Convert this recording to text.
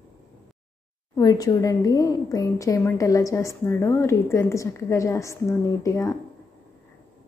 వీడు చూడండి పెయింట్ చేయమంటే ఎలా చేస్తున్నాడో, రీతు ఎంత చక్కగా చేస్తుందో నీట్గా.